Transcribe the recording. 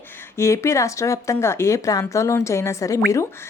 AP రాష్ట్ర వ్యాప్తంగా ఏ ప్రాంతంలోంచి అయినా సరే మీరు